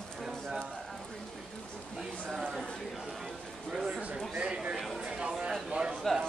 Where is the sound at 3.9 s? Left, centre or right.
Right.